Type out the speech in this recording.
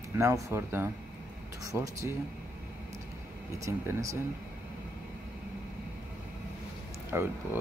Now for the 240, heating the nozzle, I will put.